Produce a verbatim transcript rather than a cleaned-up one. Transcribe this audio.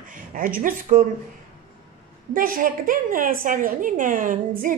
عجبتكم، باش هكذا صار يعني نزيد.